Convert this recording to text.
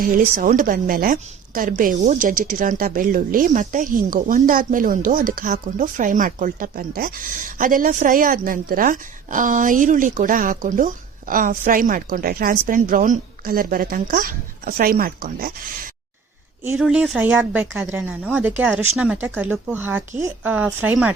ಹೇಳಿ ಸೌಂಡ್ ಬಂದಮೇಲೆ ಕರಿಬೇವು, ಜಜ್ಜಿಟ್ಟಿರೋಂಥ ಬೆಳ್ಳುಳ್ಳಿ ಮತ್ತು ಹಿಂಗು ಒಂದಾದ್ಮೇಲೆ ಒಂದು ಅದಕ್ಕೆ ಹಾಕ್ಕೊಂಡು ಫ್ರೈ ಮಾಡ್ಕೊಳ್ತಾ ಬಂದೆ. ಅದೆಲ್ಲ ಫ್ರೈ ಆದ ನಂತರ ಈರುಳ್ಳಿ ಕೂಡ ಹಾಕ್ಕೊಂಡು ಫ್ರೈ ಮಾಡಿಕೊಂಡೆ. Transparent brown colour ಬರೋ ತನಕ ಫ್ರೈ ಮಾಡಿಕೊಂಡೆ. ಈರುಳ್ಳಿ ಫ್ರೈ ಆಗಬೇಕಾದ್ರೆ ನಾನು ಅದಕ್ಕೆ ಅರಿಶಿನ ಮತ್ತು ಕಲ್ಲುಪ್ಪು ಹಾಕಿ ಫ್ರೈ.